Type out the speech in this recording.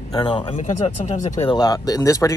I don't know. I mean, depends on, sometimes they play the loud. In this particular